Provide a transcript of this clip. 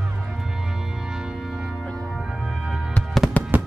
(no speech)